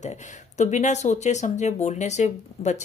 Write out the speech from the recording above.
है। तो बिना सोचे समझे बोलने से बचें।